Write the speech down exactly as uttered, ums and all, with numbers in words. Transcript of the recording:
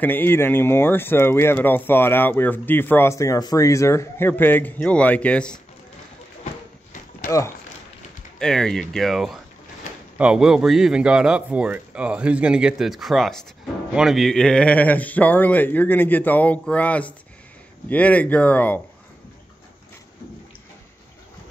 Gonna eat anymore, so we have it all thawed out. We are defrosting our freezer. Here, pig, you'll like this. Oh, there you go. Oh, Wilbur, you even got up for it. Oh, who's gonna get the crust? One of you. Yeah, Charlotte, you're gonna get the whole crust. Get it, girl.